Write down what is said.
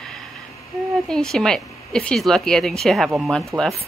I think she might, if she's lucky, I think she'll have a month left.